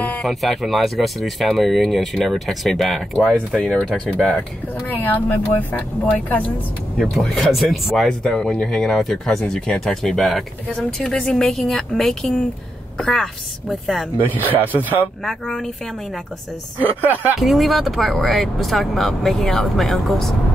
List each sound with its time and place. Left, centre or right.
0.2 s speech: centre
4.3 s speech: left
7.0 s speech: centre
8.1 s speech: centre
10.2 s speech: centre
11.1 s speech: centre
14.3 s speech: right
15.2 s speech: centre
16.8 s speech: right
17.4 s speech: centre